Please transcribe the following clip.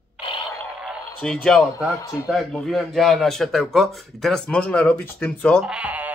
Czyli działa, tak? Czyli tak jak mówiłem, działa na światełko. I teraz można robić tym co?